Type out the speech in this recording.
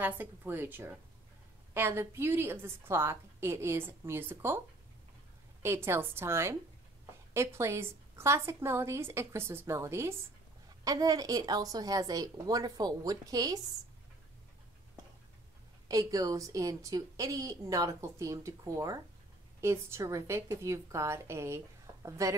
Classic Voyager. And the beauty of this clock, it is musical, it tells time, it plays classic melodies and Christmas melodies, and then it also has a wonderful wood case. It goes into any nautical themed decor. It's terrific if you've got a veteran.